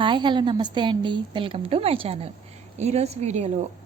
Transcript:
Hi, hello, నమస్తే అండి. Welcome to my channel. ఈరోజు వీడియోలో